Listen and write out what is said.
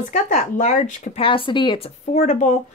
It's got that large capacity. It's affordable.